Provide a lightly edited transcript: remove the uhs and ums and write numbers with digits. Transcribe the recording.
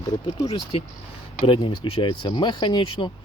Потужності. Передній міст включається механічно.